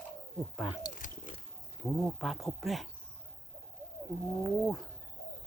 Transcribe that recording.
โอ้ ปลา โอ้ ปลาพบเลย โอ้